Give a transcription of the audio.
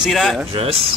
See that? Yeah. Dress.